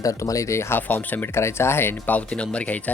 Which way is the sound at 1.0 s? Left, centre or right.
Left.